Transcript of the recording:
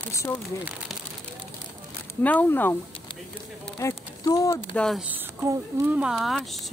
Deixa eu ver. Não, não. É todas com uma haste.